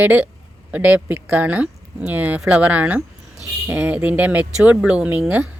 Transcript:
Day പിക്കാണ്, ഫ്ലവറാണ്. ഇതിന്റെ matured blooming.